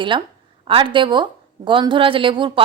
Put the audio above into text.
দিলাম। আর দেব গন্ধরাজ লেবুর।